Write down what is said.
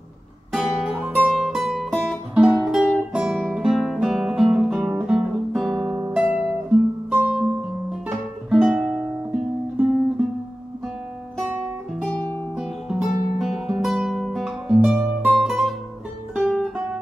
(no speech)